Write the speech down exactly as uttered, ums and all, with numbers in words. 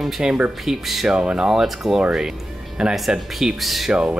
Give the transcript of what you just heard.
Chamber Peeps Show in all its glory. And I said Peeps Show.